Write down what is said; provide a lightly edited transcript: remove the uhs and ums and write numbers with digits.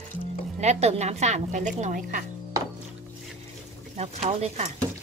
และเติมน้ำสะอาดลงไปเล็กน้อยค่ะ แล้วเคล้าเลยค่ะ